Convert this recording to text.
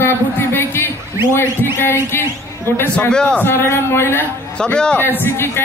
ଭାବୁଥିବେ କି ମୁଁ ଏଠି କାହିଁକି, ଗୋଟେ ଶାନ୍ତ ସରଳ ମହିଳା ଏଠି ଆସିକି।